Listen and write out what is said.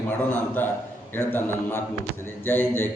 ಮಾಡೋಣ ಅಂತ ಹೇಳ್ತಾ ನನ್ನ ಮಾತು ಮುಗಿಸ್ತೀನಿ. ಜೈ ಹಿಂದ್, ಜೈ.